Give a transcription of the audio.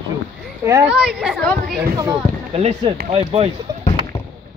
Yeah? But listen, oi boys.